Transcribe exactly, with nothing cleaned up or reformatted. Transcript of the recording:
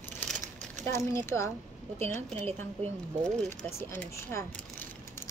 Dami nito ah. Buti na lang pinalitan ko yung bowl kasi ano siya.